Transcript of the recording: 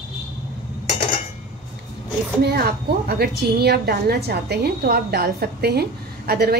इसमें आपको अगर चीनी आप डालना चाहते हैं तो आप डाल सकते हैं, अदरवाइज।